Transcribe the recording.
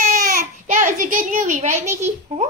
That was a good movie, right, Mickey?